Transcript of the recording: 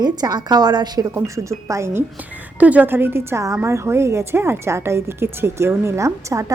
চা খাওয়ার আর সেরকম সুযোগ পাইনি। তো যথারীতি চা আমার হয়ে গেছে, আর চাটা এদিকে ছেঁকেও নিলাম। চাটা।